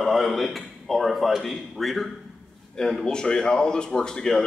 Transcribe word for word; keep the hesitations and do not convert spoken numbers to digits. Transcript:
IO-Link R F I D reader, and we'll show you how all this works together.